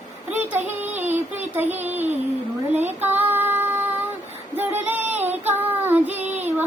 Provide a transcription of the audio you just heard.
रीतही प्रीतही रुळले का, जडले का जीव.